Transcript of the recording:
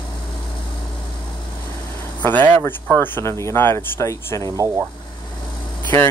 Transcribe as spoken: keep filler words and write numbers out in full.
For the average person in the United States anymore, carrying